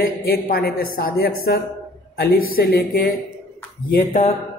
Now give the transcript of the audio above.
एक पाने पे सादे अक्षर अलिफ से लेके ये तक।